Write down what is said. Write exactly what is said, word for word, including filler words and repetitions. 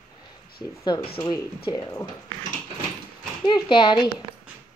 She's so sweet, too. Here's Daddy.